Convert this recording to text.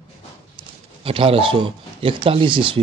1841 ईस्वी।